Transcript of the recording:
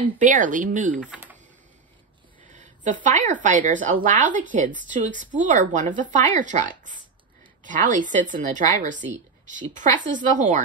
Barely move. The firefighters allow the kids to explore one of the fire trucks. Callie sits in the driver's seat. She presses the horn.